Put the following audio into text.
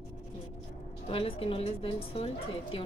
Todas las que no les da el sol se etiolaron.